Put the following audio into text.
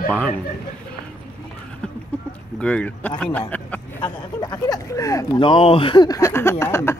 Bang. Girl. Akin na. Akin na, akin na, akin na. No. Akin na yan.